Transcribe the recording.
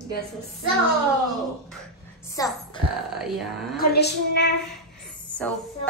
Guess Soap. Soap. Yeah. Conditioner. Soap.